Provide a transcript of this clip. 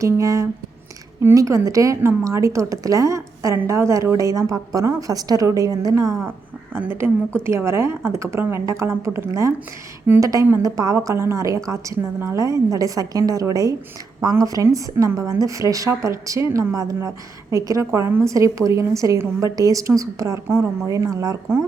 இருக்கீங்க? இன்றைக்கி வந்துட்டு நம்ம மாடி தோட்டத்தில் ரெண்டாவது அறுவடை தான் பார்க்க போகிறோம். ஃபஸ்ட் அறுவடை வந்து நான் வந்துட்டு மூக்குத்தி அவரை, அதுக்கப்புறம் வெண்டைக்காலாம் போட்டிருந்தேன். இந்த டைம் வந்து பாவக்காலாம் நிறையா காய்ச்சிருந்ததுனால இந்த செகண்ட் அறுவடை. வாங்க ஃப்ரெண்ட்ஸ், நம்ம வந்து ஃப்ரெஷ்ஷாக பறித்து நம்ம அதில் வைக்கிற குழம்பும் சரி பொரியலும் சரி ரொம்ப டேஸ்ட்டும் சூப்பராக இருக்கும், ரொம்பவே நல்லாயிருக்கும்.